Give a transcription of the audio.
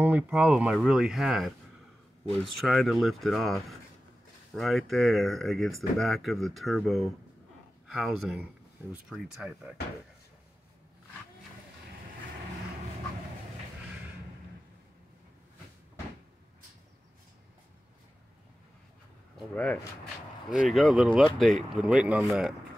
Only problem I really had was trying to lift it off right there against the back of the turbo housing. It was pretty tight back there. All right, there you go, little update. Been waiting on that.